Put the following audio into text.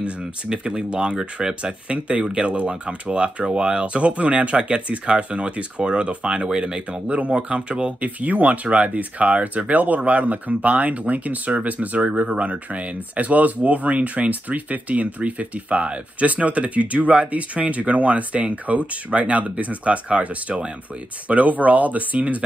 And significantly longer trips, I think they would get a little uncomfortable after a while. So hopefully when Amtrak gets these cars for the Northeast Corridor, they'll find a way to make them a little more comfortable. If you want to ride these cars, they're available to ride on the combined Lincoln Service Missouri River Runner trains, as well as Wolverine trains 350 and 355. Just note that if you do ride these trains, you're going to want to stay in coach. Right now, the business class cars are still Amfleets. But overall, the Siemens